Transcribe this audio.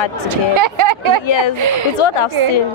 Hard to get. Yes, it's what I've seen.